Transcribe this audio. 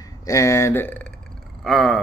And